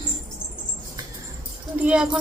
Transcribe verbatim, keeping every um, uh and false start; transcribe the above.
দিয়ে এখন।